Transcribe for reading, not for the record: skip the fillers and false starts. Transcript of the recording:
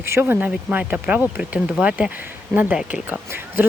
Якщо ви навіть маєте право претендувати на декілька.